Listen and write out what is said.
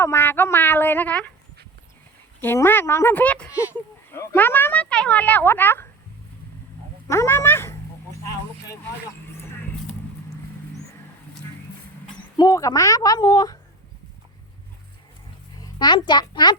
มาก็มาเลยนะคะ เก่งมากน้องน้ำเพชร มามามาไก่หอนแล้วอดเอา มามามา หมูกับมาเพราะหมู งานจะงาน